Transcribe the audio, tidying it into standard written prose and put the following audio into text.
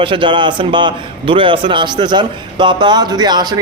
যারা আছেন বা দূরে আছেন, আসতে চান, তো আপনারা যদি আসেন।